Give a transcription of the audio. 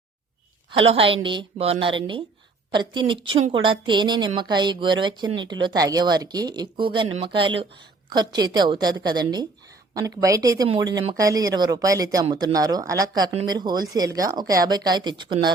Hello hi అండి, బాగున్నారండి? ప్రతి నిత్యం కూడా తేనె నిమ్మకాయ గోరువెచ్చని నీటిలో తాగేవారికి ఎక్కువగా నిమ్మకాయలు ఖర్చు అయితే అవుతుంది కదండి. మనకి బయట అయితే 3 నిమ్మకాయలు 20 రూపాయలు అయితే అమ్ముతున్నారు. అలా కాకుండా మీరు హోల్సేల్గా ఒక 50 కాయ తెచ్చుకున్నారు.